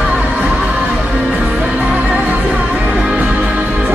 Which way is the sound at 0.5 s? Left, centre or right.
Centre.